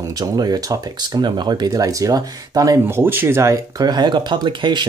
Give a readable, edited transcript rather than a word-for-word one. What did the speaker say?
種類嘅 topics，咁你咪可以俾啲例子咯。但係唔好處就係佢係一個 publication。